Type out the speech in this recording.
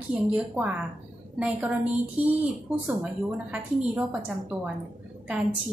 เคียงเยอะกว่า ในกรณีที่ผู้สูงอายุนะคะที่มีโรคประจำตัวการฉีด